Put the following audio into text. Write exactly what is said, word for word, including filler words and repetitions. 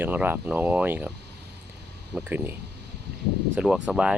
ยงรากน้อยครับ เมื่อคืนนี้ สะดวกสบาย